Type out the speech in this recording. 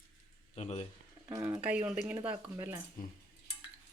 കണ്ടതേ. കൈ കൊണ്ട് ഇങ്ങനെ ഇതാക്കുമ്പോൾ അല്ലേ?